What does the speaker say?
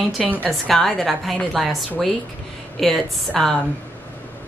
Painting a sky that I painted last week. It's